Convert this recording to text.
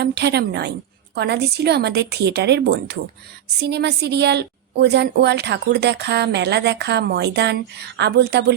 ঠ্যারাম নয়। কণাদি ছিল আমাদের থিয়েটারের বন্ধু। সিনেমা, সিরিয়াল, ওজান ওয়াল, ঠাকুর দেখা, মেলা দেখা, ময়দান, আবোল তাবোল।